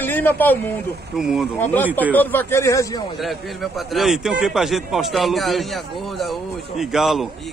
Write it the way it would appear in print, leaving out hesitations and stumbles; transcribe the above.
Lima para o mundo. Do mundo. Um abraço para todo vaqueiro e região aí. Tranquilo, meu patrão. E aí, tem o que pra gente mostrar, Tem galinha gorda hoje. E galo. E